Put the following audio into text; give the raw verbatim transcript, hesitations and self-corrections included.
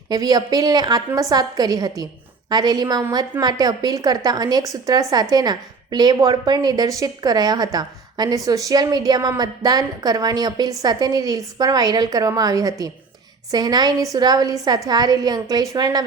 એવી અપીલને આત્મસાત કરી હતી. આ રેલીમાં મત માટે અપીલ કરતા અનેક સૂત્ર સાથેના પ્લે બોર્ડ પણ નિદર્શિત કરાયા હતા અને સોશિયલ મીડિયામાં મતદાન કરવાની અપીલ સાથેની રીલ્સ પણ વાયરલ કરવામાં આવી હતી. શહેનાઈની સુરાવલી સાથે આ રેલી અંકલેશ્વરના.